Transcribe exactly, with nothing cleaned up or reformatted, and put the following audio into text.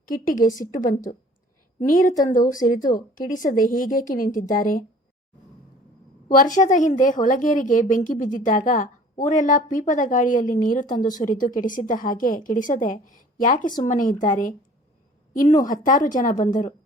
ಕಿಟ್ಟಿಗೆ ಸಿಟ್ಟು ಬಂತು. ನೀರು ತಂದು ಸುರಿದು ಕೆಡಿಸದೆ ಹೀಗೇಕೆ ನಿಂತಿದ್ದಾರೆ? ವರ್ಷದ ಹಿಂದೆ ಹೊಲಗೇರಿಗೆ ಬೆಂಕಿ ಬಿದ್ದಿದ್ದಾಗ ಊರೆಲ್ಲ ಪೀಪದ ಗಾಡಿಯಲ್ಲಿ ನೀರು ತಂದು ಸುರಿದು ಕೆಡಿಸಿದ್ದ ಹಾಗೆ ಕೆಡಿಸದೆ ಯಾಕೆ ಸುಮ್ಮನೆ ಇದ್ದಾರೆ? ಇನ್ನೂ ಹತ್ತಾರು ಜನ ಬಂದರು.